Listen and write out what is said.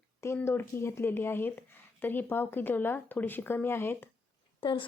3 दोडकी घेतलेली आहेत. तर ही पाव किलोला थोडीशी कमी आहेत. तर.